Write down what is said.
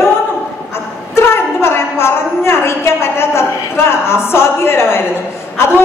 ഓരോന്നും അത്ര എന്ത് പറയാൻ പറഞ്ഞറിയിക്കാൻ പറ്റാത്ത അത്ര ആസ്വാദ്യകരമായിരുന്നു. അതുപോലെ.